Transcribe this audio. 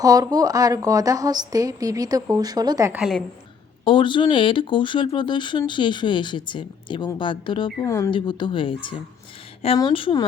খড়গ আর গদাহস্তে বিবিধ কৌশলও দেখালেন। অর্জুনের কৌশল প্রদর্শন শেষ হয়ে এসেছে এবং বাদ্যরবও মন্দীভূত হয়েছে। এমন সময়।